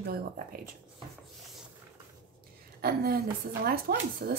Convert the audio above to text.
Really love that page. And then this is the last one. So this